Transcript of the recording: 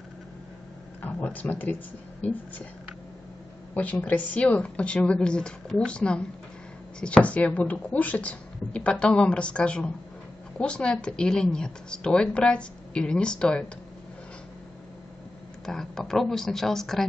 А вот, смотрите, видите? Очень красиво, очень выглядит вкусно. Сейчас я ее буду кушать и потом вам расскажу, вкусно это или нет, стоит брать или не стоит. Так, попробую сначала с карамелью.